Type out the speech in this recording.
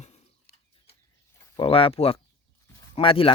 เพราะว่าพวกมาทีหลัง